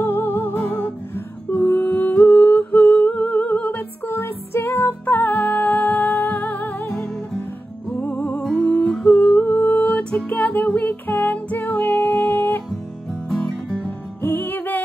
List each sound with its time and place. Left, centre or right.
0.0 s music: left
1.7 s humming: left
2.7 s music: left
8.0 s music: left
9.2 s music: left
13.3 s music: centre
13.8 s music: left